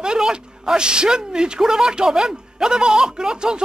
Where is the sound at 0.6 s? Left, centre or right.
Right.